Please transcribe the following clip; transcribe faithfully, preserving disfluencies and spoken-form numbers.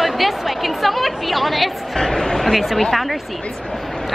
This way, can someone be honest? Okay, so we found our seats.